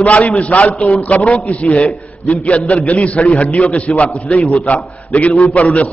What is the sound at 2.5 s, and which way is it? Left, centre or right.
A man's voice, left.